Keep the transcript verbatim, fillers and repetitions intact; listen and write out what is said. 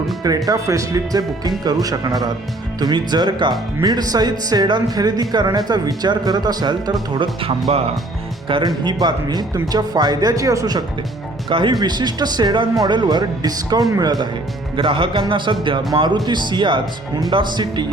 Creta फेसलिफ्टचे booking करू शकणार आहात. तुम्ही जर का mid size sedan खरेदी करण्याचा विचार करत असाल तर थोडं थांबा, कारण ही बातमी तुमच्या फायद्याची असू शकते. काही विशिष्ट सेडान मॉडेलवर डिस्काउंट मिळत आहे. ग्राहकांना सध्या मारुती Ciaz, Honda city.